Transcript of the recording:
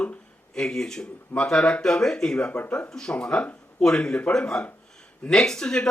এগিয়ে চলুন। মাথায় রাখতে হবে এই ব্যাপারটা একটু সমাধান করে নিলে পরে ভালো। নেক্সট যেটা।